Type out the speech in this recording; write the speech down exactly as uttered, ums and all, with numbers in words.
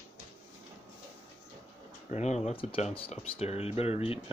Bernardo left it down upstairs. You better have eaten it.